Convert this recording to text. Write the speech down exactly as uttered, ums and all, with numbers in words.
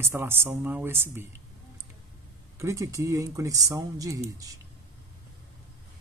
Instalação na U S B. Clique aqui em conexão de rede.